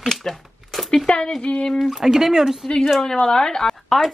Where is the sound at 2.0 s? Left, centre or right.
Centre.